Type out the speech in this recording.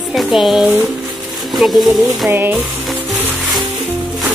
Today na dineliver.